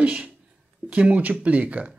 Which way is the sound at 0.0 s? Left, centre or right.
Right.